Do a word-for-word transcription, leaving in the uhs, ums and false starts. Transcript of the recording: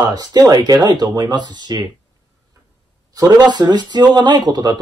してはいけないと思いますし、それはする必要がないことだと。